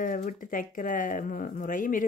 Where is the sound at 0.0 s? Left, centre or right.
Left.